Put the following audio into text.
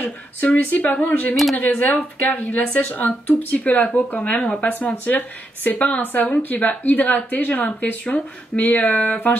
Celui-ci par contre j'ai mis une réserve car il assèche un tout petit peu la peau quand même, on va pas se mentir. C'est pas un savon qui va hydrater, j'ai l'impression, mais enfin.